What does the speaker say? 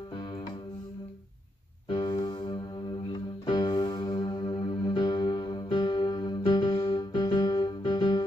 (no speech)